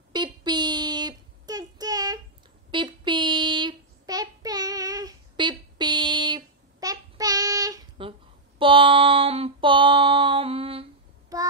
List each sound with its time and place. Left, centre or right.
0.1 s child singing: centre